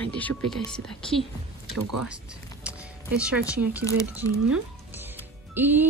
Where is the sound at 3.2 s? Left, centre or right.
Centre.